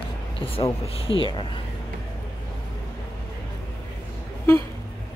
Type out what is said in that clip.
It's over here.